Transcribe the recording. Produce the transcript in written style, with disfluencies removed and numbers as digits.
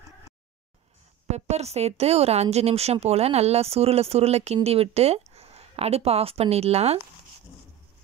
Pepper சேர்த்து ஒரு 5 நிமிஷம் போல் நல்லா சுருள சுருள கிண்டி விட்டு அடுப்பை ஆஃப் பண்ணிடலாம்.